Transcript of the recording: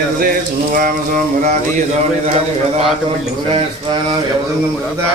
సునువామసో Muradi.